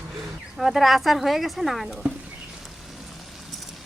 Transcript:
আমাদের আচার হয়ে গেছে, নামাই নেবো।